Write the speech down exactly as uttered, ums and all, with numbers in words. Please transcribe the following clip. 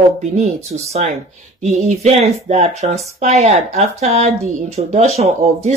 Of Benin to sign. The events that transpired after the introduction of this.